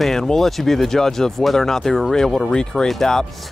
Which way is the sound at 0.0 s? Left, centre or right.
Centre.